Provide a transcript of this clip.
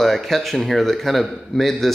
Catch in here that kind of made this